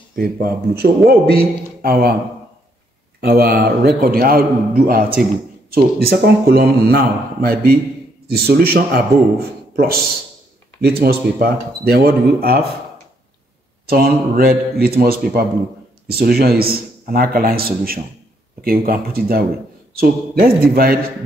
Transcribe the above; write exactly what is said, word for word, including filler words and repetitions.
paper blue. So what will be our, our recording, how we do our table? So the second column now might be the solution above plus litmus paper. Then what do we have? Turn red litmus paper blue. The solution is an alkaline solution. Okay, we can put it that way. So let's divide.